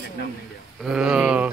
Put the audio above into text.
เออ